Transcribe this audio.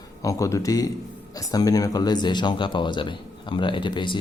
অঙ্ক দুটি স্থান বিনিময় করলে যে সংখ্যা পাওয়া যাবে, আমরা এটা পেয়েছি।